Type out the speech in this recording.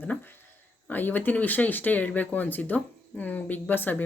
ಇವತ್ತಿನ ವಿಷಯ ಇಷ್ಟೇ ಹೇಳಬೇಕು ಅನಿಸಿದ್ದು. Big boss.